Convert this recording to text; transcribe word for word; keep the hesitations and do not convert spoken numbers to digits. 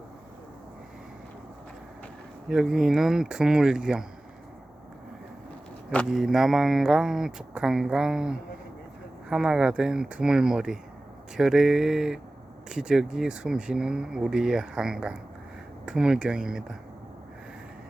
여기는 두물경. 여기 남한강, 북한강 하나가 된 두물머리, 결의의 기적이 숨쉬는 우리의 한강 두물경입니다.